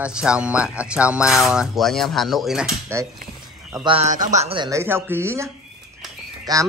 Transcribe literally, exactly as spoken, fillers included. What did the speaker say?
Chào mạ chào mào của anh em Hà Nội này. Đấy. Và các bạn có thể lấy theo ký nhá. Cám.